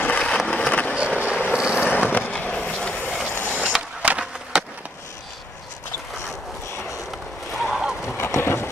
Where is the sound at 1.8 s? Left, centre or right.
Left.